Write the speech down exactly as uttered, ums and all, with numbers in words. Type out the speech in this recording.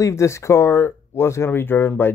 Believe this car was gonna be driven by